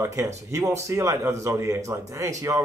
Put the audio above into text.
Cancer. He won't see it like the other zodiacs. Like, dang, she already